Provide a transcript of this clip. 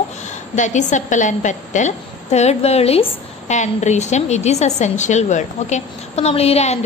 That is sepal and petal. Third whorl is androecium, it is essential whorl. Okay, അപ്പോൾ നമ്മൾ ഈ ഒരു